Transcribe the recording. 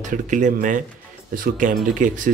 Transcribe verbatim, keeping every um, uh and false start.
Method के लिए मैं इसको कैमरे के एक्सिस।